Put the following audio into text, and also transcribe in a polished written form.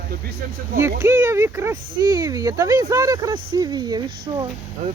Тобі 72. Які ви красиві є. Та ви і зараз красиві є, ви що?